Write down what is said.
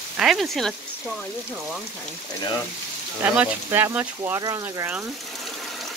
I haven't seen a storm like this in a long time. I know. That much water on the ground.